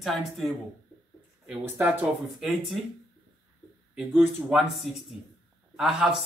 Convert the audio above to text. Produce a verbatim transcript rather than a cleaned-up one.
Times table. It will start off with eighty. It goes to one sixty. I have